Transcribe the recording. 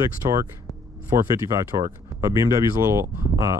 Torque, 455 torque. But BMW is a little